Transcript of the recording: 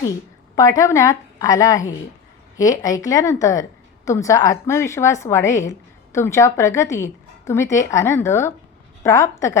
पाठवण्यात आला आहे. हे ऐकल्यानंतर तुमचा आत्मविश्वास वाढेल. तुमच्या प्रगतीत तुम्ही ते आनंद प्राप्त.